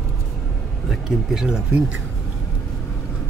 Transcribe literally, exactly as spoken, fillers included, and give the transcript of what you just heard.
Aquí empieza la finca.